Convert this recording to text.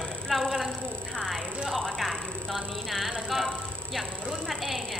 เรากำลังถูกถ่ายเพื่อออกอากาศอยู่ตอนนี้นะ แล้วก็อย่างรุ่นพัดเองเนี่ย